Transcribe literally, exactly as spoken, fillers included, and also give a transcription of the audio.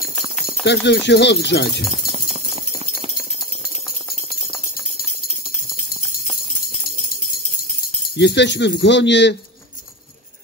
Tak, żeby się rozgrzać. Jesteśmy w gronie.